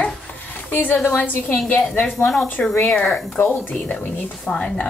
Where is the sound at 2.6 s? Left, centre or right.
Left.